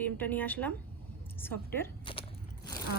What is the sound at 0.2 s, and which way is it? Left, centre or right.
Speech, centre.